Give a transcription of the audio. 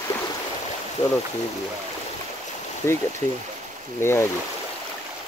चलो ठीक है, ठीक है, ठीक है, ले आए जी।